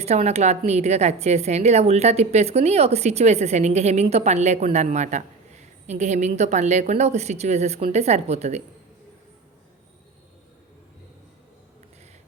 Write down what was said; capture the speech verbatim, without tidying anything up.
Extra ఉన్న cloth నీట్గా cut చేసేయండి. ఇలా ఉల్టా తిప్పేసుకుని ఒక స్టిచ్ వేసేసేయండి. ఇంకా హెమ్మింగ్తో పని లేకుండా అనమాట. ఇంకా హెమ్మింగ్తో పని లేకుండా ఒక స్టిచ్ వేసేసుకుంటే సరిపోతుంది.